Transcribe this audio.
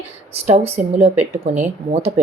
Stove సిమ్లో పెట్టుకుని మూత.